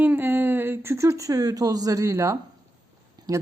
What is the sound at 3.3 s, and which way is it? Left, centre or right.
Speech, right.